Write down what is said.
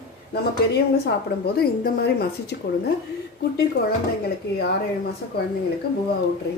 நம்ம பெரியவங்க சாப்பிடும்போது இந்த மாதிரி மசிச்சு கொடுங்க. குட்டி குழந்தைங்களுக்கு, 6-7 மாதம் குழந்தைங்களுக்கு புவா ஊட்டுறீங்க.